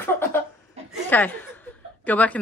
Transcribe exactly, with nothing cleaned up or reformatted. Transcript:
Okay. Go back in.